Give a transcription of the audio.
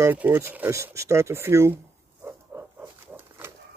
Ports as starter fuel.